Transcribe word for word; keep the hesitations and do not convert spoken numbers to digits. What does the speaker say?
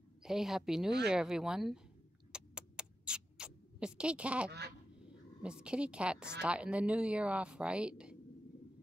Hey, Happy New Year, everyone. Miss Kitty Cat. Miss Kitty Cat starting the new year off right.